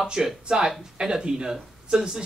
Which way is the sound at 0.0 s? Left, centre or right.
Centre.